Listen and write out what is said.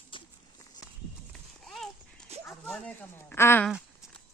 ఆ.